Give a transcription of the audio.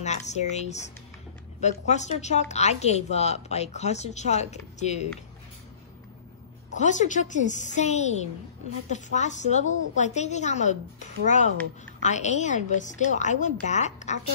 That series. But Clustertruck, I gave up. Like, Clustertruck, dude. Clustertruck's insane. Like, the flash level, like, they think I'm a pro. I am, but still, I went back after.